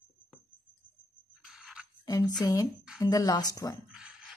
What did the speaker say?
And same in the last one.